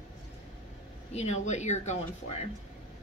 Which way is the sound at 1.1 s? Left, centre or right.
Left.